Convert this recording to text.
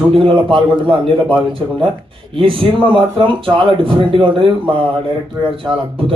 షూటింగ్లలో పాల్గొంటున్నా అన్యత భావించకుండా ఈ సినిమా మాత్రం చాలా డిఫరెంట్గా ఉంటుంది. మా డైరెక్టర్ గారు చాలా అద్భుతంగా.